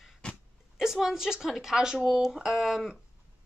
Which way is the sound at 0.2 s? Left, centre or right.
Left.